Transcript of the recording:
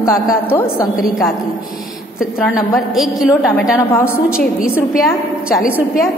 કાકા? તો શંકરી કાકી. 3 નંબર, 1 કિલો ટામેટાનો ભાવ શું છે? 20 રૂપિયા, 40 રૂપિયા.